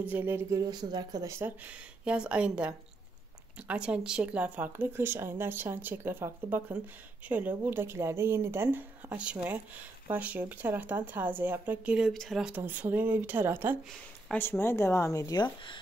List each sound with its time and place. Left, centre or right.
0.1 s speech: right
0.7 s speech: right
1.6 s speech: centre; by 8.8 s right
9.1 s speech: centre
12.1 s speech: centre
12.5 s speech: right
14.6 s speech: left